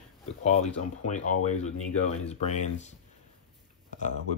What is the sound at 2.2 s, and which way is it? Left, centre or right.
Speech, centre.